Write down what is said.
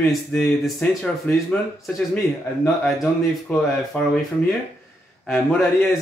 The center of Lisbon, such as me. I don't live far away from here. Mouraria is